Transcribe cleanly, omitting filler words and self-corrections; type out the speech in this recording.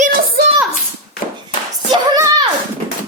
Насос! Сигнал!